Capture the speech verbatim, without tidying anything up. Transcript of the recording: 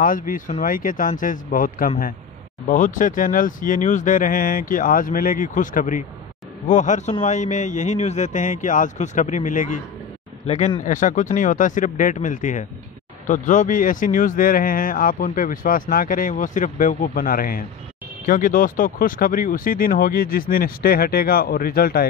आज भी सुनवाई के चांसेस बहुत कम हैं। बहुत से चैनल्स ये न्यूज़ दे रहे हैं कि आज मिलेगी खुशखबरी। वो हर सुनवाई में यही न्यूज़ देते हैं कि आज खुशखबरी मिलेगी, लेकिन ऐसा कुछ नहीं होता, सिर्फ डेट मिलती है। तो जो भी ऐसी न्यूज़ दे रहे हैं आप उन पर विश्वास ना करें, वो सिर्फ बेवकूफ़ बना रहे हैं। क्योंकि दोस्तों खुशखबरी उसी दिन होगी जिस दिन स्टे हटेगा और रिजल्ट आएगा।